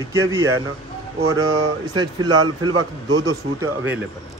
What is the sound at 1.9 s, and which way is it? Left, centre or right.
Speech, centre.